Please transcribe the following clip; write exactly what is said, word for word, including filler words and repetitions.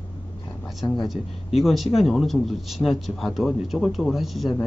자, 마찬가지. 이건 시간이 어느 정도 지났죠. 봐도 이제 쪼글쪼글 하시잖아요.